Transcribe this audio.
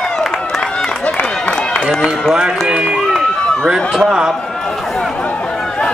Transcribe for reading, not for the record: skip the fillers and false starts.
In the black and red top.